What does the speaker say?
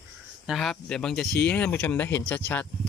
นะครับ เดี๋ยวบังจะชี้ให้ท่านผู้ชมได้เห็นชัดๆ